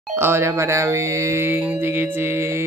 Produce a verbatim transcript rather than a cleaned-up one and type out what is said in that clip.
Olha para mim, chiquitín.